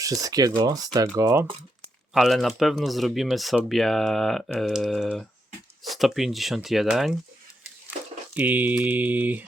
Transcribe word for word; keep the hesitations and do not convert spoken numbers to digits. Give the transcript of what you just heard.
Wszystkiego z tego, ale na pewno zrobimy sobie y, sto pięćdziesiąt jeden i.